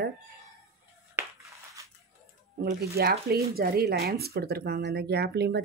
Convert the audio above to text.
உங்களுக்கு கேப்லேயும் ஜரி லைன்ஸ் கொடுத்துருக்காங்க. அந்த கேப்லேயும்.